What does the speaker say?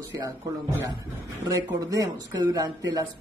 Sociedad colombiana. Recordemos que durante las